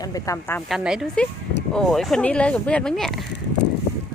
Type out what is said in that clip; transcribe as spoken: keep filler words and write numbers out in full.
กันไปตามๆกันไหนดูสิ โอ้ยคนนี้เลยกับเพื่อนบ้างเนี่ย